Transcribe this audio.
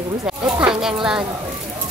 Cũng sẽ bếp than đang lên.